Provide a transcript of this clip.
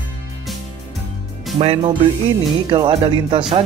Main mobil ini kalau ada lintasan.